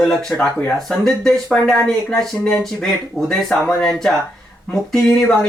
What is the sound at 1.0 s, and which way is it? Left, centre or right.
Speech, centre.